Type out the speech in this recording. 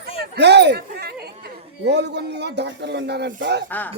ఓలుగొండలో డాక్టర్లు ఉన్నారంట.